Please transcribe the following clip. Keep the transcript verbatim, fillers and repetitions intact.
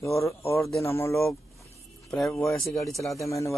और और दिन हम लोग वो ऐसी गाड़ी चलाते हैं मैनुअल।